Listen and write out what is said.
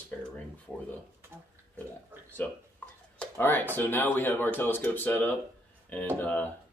Spare ring for that. So, all right, so now we have our telescope set up, and